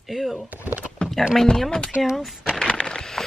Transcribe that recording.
Ew. At my Nana's house.